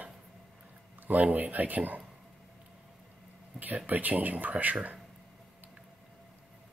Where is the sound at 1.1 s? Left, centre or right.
Right.